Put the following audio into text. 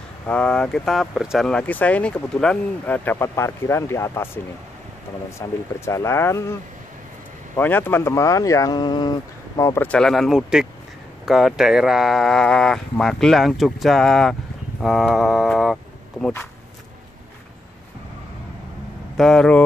Kita berjalan lagi. Saya ini kebetulan dapat parkiran di atas ini, teman-teman, sambil berjalan. Pokoknya teman-teman yang mau perjalanan mudik ke daerah Magelang, Jogja, kemudian terus.